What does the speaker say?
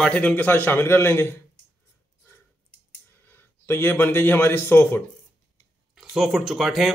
काठे थे उनके साथ शामिल कर लेंगे। तो ये बन गई हमारी 100 फुट, 100 फुट चुकाठें।